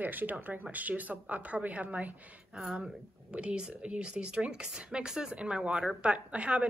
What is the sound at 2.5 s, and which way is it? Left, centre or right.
Speech, centre.